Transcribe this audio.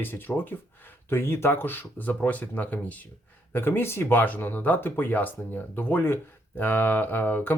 10 років, то її також запросять на комісію. На комісії бажано надати пояснення доволі.